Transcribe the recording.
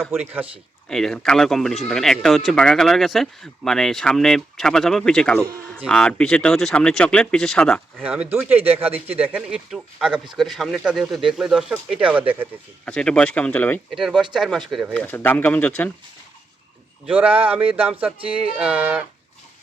পুরি খাসি। এই দেখেন colour combination দেখেন, একটা হচ্ছে বাঘা কালার গেছে, মানে সামনে ছাপা ছাপা, পিছে কালো, আর পিছেরটা হচ্ছে সামনে চকলেট, পিছে সাদা। হ্যাঁ, আমি দুইটাই দেখা দিচ্ছি, দেখেন একটু আগা পিছ করে, সামনেরটা যেহেতু দেখলোই দর্শক, এটা আবার দেখাতেছি। আচ্ছা, এটা বয়স কেমন চলে ভাই? এটার বয়স 4 মাস করে ভাইয়া। আচ্ছা, দাম কেমন যাচ্ছেন? জোড়া আমি দাম চাচ্ছি।